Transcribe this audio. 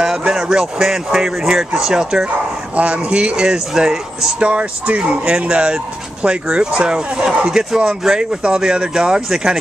Been a real fan favorite here at the shelter. He is the star student in the play group, so he gets along great with all the other dogs. They kind of